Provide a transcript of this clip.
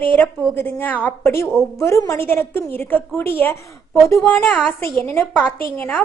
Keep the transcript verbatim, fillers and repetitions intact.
போகுதுங்க. அப்படி ஒவ்வொரு மனிதனுக்கும் இருக்கக்கூடிய பொதுவான ஆசை என்னன்னு பார்த்தீங்கன்னா,